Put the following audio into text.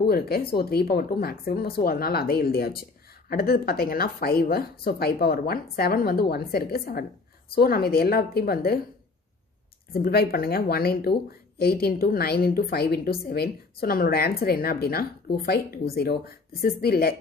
2 இருக்குது. So 3 power 2 maximum. So அதனால் அதை எழுதியாச்சு. அடுத்தது பார்த்தீங்கன்னா 5. So 5 power 1, 7 வந்து ஒன்ஸ் இருக்குது, 7. ஸோ நம்ம இது எல்லாத்தையும் வந்து சிம்பிளிஃபை பண்ணுங்கள். 1 into 8 into 9 into 5 into 7. So நம்மளோட ஆன்சர் என்ன அப்படின்னா 2520. This is the